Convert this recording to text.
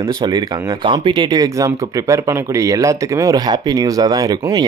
வந்து சொல்லியிருக்காங்க. காம்படிட்டிவ் எக்ஸாமுக்கு ப்ரிப்பேர் பண்ணக்கூடிய எல்லாத்துக்குமே ஒரு ஹாப்பி நியூஸாக தான் இருக்கும்.